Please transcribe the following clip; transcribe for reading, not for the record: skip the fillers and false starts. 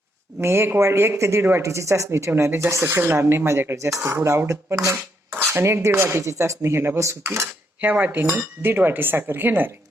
मी 1 ते 1.5 वाटीची चासणी ठेवणार आहे, जास्त ठेवणार नाही. माझ्याकडे जास्त गोड आवडत पण नाही. आणि 1-1.5 वाटीची चासणी ह्याला बस होती. ह्या वाटीने 1.5 वाटी साखर घेणार आहे.